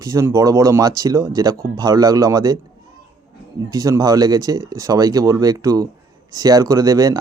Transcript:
ভীষণ বড় বড় মাছ ছিল, যেটা খুব ভালো লাগলো আমাদের, ভীষণ ভালো লেগেছে। সবাইকে বলবো একটু শেয়ার করে দেবেন।